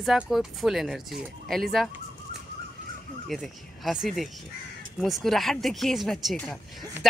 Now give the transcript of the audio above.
Elijah को full energy है। Elijah ये देखिए, हंसी देखिए, मुस्कुराहट देखिए इस बच्चे का।